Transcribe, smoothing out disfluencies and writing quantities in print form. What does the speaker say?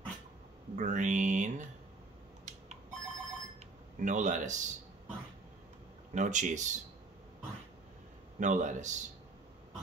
Green. No lettuce. No cheese. No lettuce.